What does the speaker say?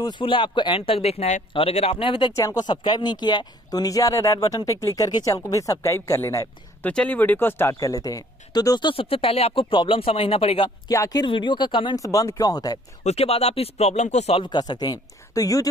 Useful है, आपको and तक देखना है। और अगर आपने अभी तक चैनल को सब्सक्राइब नहीं किया है तो नीचे आ रहे रेड बटन पर क्लिक करके चैनल को भी सब्सक्राइब कर लेना है। तो चलिए वीडियो को स्टार्ट कर लेते हैं। तो दोस्तों सबसे पहले आपको प्रॉब्लम समझना पड़ेगा कि आखिर वीडियो का कमेंट्स बंद क्यों होता है, उसके बाद आप इस प्रॉब्लम को सॉल्व कर सकते हैं। तो यूट्यूब।